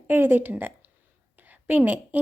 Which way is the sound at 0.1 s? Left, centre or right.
Right.